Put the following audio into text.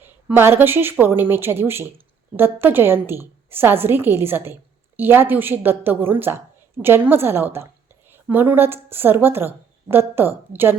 मार्गशीर्ष पौर्णिमेच्या दिवशी दत्त जयंती साजरी केली जाते. या दिवशी दत्तगुरूंचा जन्म झाला होता, म्हणूनच सर्वत्र दत्त जन्म.